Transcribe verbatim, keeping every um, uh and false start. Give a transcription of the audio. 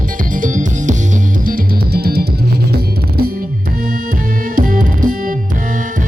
(no speech)